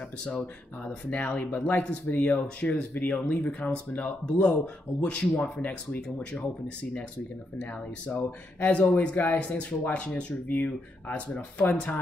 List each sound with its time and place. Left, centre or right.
0.2 s speech: left
8.1 s speech: left
8.6 s speech: left